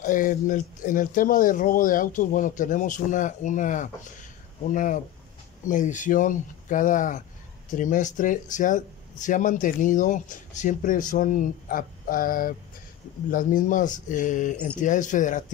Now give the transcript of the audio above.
En el tema de robo de autos, bueno, tenemos una medición cada trimestre, se ha mantenido, siempre son las mismas entidades federativas.